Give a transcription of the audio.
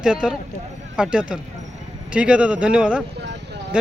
73 78. ठीक आहे दादा, धन्यवाद हा.